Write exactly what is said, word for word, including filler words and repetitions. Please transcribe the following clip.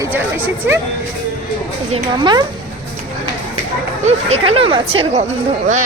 জল এসেছে, এই যে মামা। উফ, এখানেও মাছের গন্ধ।